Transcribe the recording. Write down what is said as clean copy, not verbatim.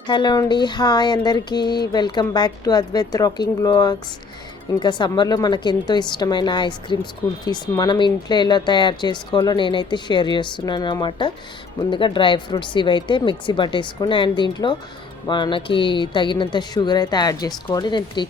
Hello అండి, hi అందరికీ. Welcome back to Advait rocking blogs. ఇంకా సమ్మర్లో మనకి ఎంతో ఇష్టమైన ice creams, kulfis మనం ఇంట్లో ఎలా తయారు చేసుకోవాలో నేనైతే షేర్ చేస్తున్నాను అనమాట. ముందుగా డ్రై ఫ్రూట్స్ ఇవైతే మిక్సీ పట్టేసుకుని అండ్ దీంట్లో మనకి తగినంత షుగర్ అయితే యాడ్ చేసుకోవాలి. నేను 3